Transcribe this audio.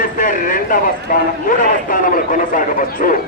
రెండవ స్థానం, మూడవ స్థానంలో కొనసాగవచ్చు.